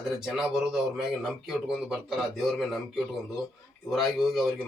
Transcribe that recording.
ಆದರೆ ಜನ ಬರೋದು ಅವ್ರ ಮ್ಯಾಗೆ ನಂಬಿಕೆ ಇಟ್ಕೊಂಡು ಬರ್ತಾರೆ. ಆ ದೇವ್ರ ಮೇಲೆ ನಂಬಿಕೆ ಇಟ್ಕೊಂಡು ಇವರಾಗಿ ಹೋಗಿ ಅವ್ರಿಗೆ.